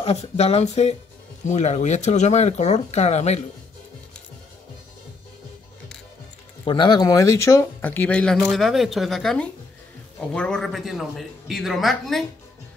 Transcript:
Da lance muy largo. Y este lo llama el color caramelo. Pues nada, como he dicho, aquí veis las novedades. Esto es Dakami. Os vuelvo a repetir el nombre. Hidromagnet.